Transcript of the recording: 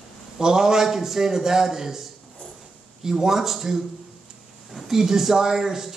Well, all I can say to that is, he wants to, he desires.